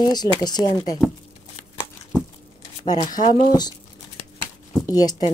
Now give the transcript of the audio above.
Es lo que siente. Barajamos y este